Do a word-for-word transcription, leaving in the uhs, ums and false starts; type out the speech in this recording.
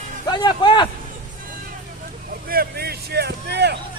Саня, пас! Артем, нижче, Артем!